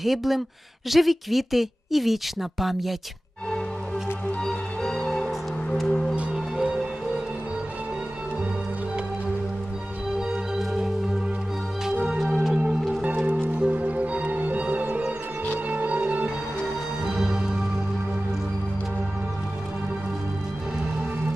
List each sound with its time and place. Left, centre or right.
0.0 s a woman's voice: centre
4.5 s music: centre
6.3 s music: centre
10.6 s music: centre
12.2 s music: centre
13.0 s music: right
16.6 s music: centre